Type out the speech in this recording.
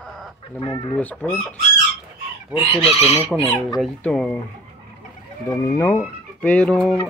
Lemon Blue Sport, porque la tenía con el gallito dominó, pero